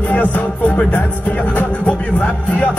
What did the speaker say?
किया, सड़कों पे डांस किया, वो भी रैप किया।